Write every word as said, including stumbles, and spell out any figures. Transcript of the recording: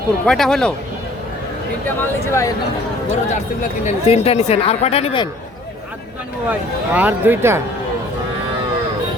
কয়টা হলো? তিনটা মাল নিচ্ছি ভাই, একদম বড় জার্সিগুলো তিনটা নিচ্ছি। তিনটা নিছেন, আর কয়টা নেবেন? আর দুটো নিবো ভাই। আর দুইটা।